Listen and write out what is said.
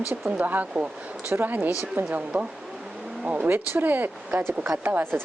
30분도 하고 주로 한 20분 정도 외출해 가지고 갔다 와서.